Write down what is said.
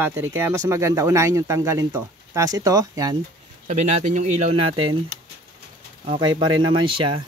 Battery. Kaya mas maganda unahin yung tanggalin to. Tapos ito, yan. Sabi natin yung ilaw natin. Okay pa rin naman siya.